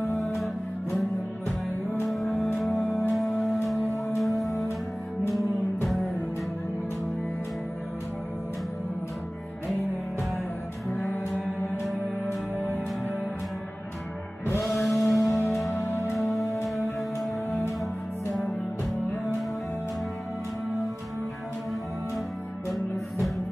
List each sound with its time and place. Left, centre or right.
2.0 s music: centre
2.3 s music: centre
3.1 s music: centre
10.9 s music: left
14.6 s music: centre
15.7 s music: left
16.6 s music: centre